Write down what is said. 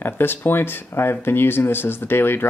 At this point, I've been using this as the daily